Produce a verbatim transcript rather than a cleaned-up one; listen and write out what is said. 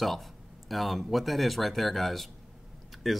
Um, what that is right there, guys, is